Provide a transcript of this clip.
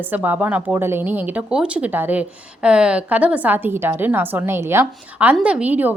பாபா நான் போடலைன்னு என்கிட்ட கோச்சுக்கிட்டாரு, கதவை சாத்திக்கிட்டாரு நான் சொன்னேன் இல்லையா? அந்த வீடியோ.